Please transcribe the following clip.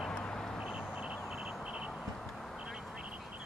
33 feet.